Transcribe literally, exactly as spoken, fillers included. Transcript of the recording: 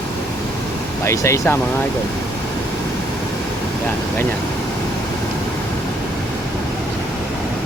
Paisa-isa mga idol. Yan, ganyan.